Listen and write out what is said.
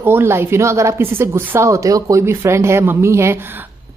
Own life. अगर आप किसी से गुस्सा होते हो, कोई भी फ्रेंड है, मम्मी है।